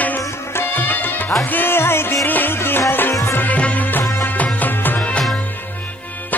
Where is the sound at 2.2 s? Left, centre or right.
Left.